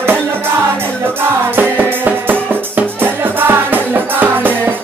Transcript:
ಎಲ್ಲೋ ಕಾಣೆಲ್ಲೋ ಕಾಣೆ, ಎಲ್ಲೋ ಕಾಣೆಲ್ಲೋ ಕಾಣೆ.